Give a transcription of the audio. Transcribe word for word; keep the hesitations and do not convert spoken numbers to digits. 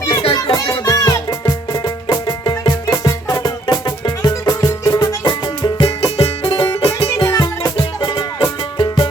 ভিক্ষা একটু।